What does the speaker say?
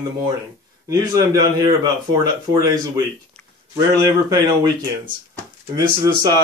In the morning. And usually I'm down here about four days a week. Rarely ever paint on weekends. And this is the size.